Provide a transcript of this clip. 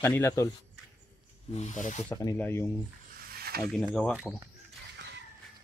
Kanila, tol. Para to sa kanila yung ginagawa ko.